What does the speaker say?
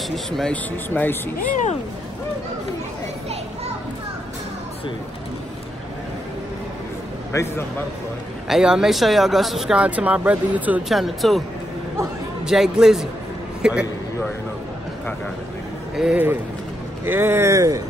Macy's, Macy's. Damn. Shit. Macy's on the bottom floor. Hey, y'all, make sure y'all go subscribe to my brother YouTube channel too. Jay Glizzy. Oh, yeah, you already know. Cock out of nigga. Yeah. Yeah.